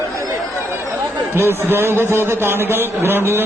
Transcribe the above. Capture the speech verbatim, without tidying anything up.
Please ദയവ് ചെയ്ത് കാണികൾ ഗ്രൗണ്ടിൽ.